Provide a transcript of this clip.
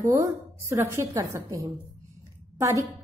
को सुरक्षित कर सकते हैं।